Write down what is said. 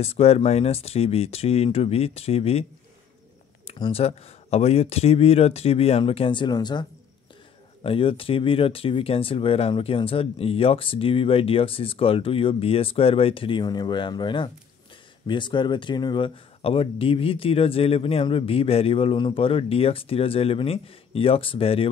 Square minus 3v, 3 into v, 3v हुन्छ। अब यो 3v र 3v हाम्रो क्यान्सल हुन्छ। यो 3v र 3v cancel भएर हाम्रो के हुन्छ? X dv by dx is equal to यो भी square by 3 हुने भयो हाम्रो, हैन? भी स्क्वायर बाई 3 हुने भयो। अब डिभीतिर जहिले पनि हाम्रो भी भेरिएबल हुनु पर्यो, डिएक्सतिर जहिले पनि यक्स भेरिएबल।